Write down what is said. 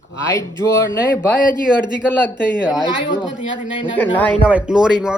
આઈ જો નહીં ભાઈ, હજી અડધી કલાક થઈ છે. આઈ જો. કે ના, એના ભાઈ ક્લોરીન.